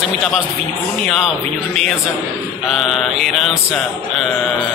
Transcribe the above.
É muito à base de vinho colonial, vinho de mesa, herança.